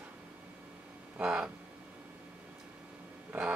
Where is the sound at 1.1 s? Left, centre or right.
Centre.